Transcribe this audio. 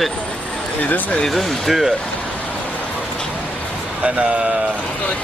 He doesn't do it in a.